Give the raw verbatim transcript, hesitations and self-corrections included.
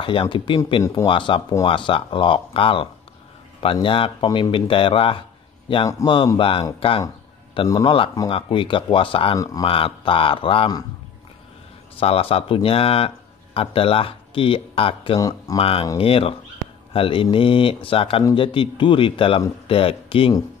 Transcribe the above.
Yang dipimpin penguasa-penguasa lokal. Banyak pemimpin daerah yang membangkang dan menolak mengakui kekuasaan Mataram. Salah satunya adalah Ki Ageng Mangir. Hal ini seakan menjadi duri dalam daging.